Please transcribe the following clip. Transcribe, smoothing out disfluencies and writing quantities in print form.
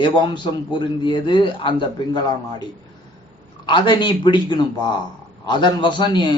தேவாம்சம் பொருந்தியது அந்த பிங்களா நாடி. அதை நீ பிடிக்கணும்பா, அதன் வசம் நீ.